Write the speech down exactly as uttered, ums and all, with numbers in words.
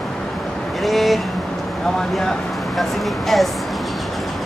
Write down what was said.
Ini nama dia kat sini S.